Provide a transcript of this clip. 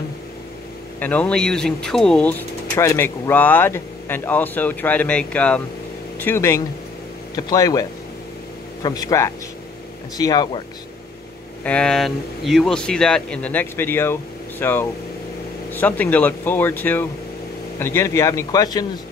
And only using tools, try to make rod and also try to make tubing to play with from scratch and see how it works. And you will see that in the next video. So something to look forward to. And again, if you have any questions,